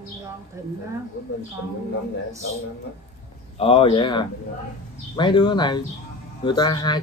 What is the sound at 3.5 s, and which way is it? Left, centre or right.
Speech, centre.